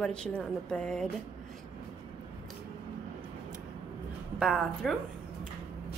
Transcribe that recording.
Everybody chilling on the bed. Bathroom.